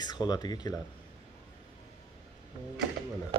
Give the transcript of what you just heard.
Holatiga keladi. Mana.